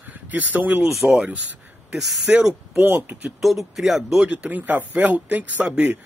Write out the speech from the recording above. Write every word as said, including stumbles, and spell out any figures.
que são ilusórios. Terceiro ponto que todo criador de trinca-ferro tem que saber.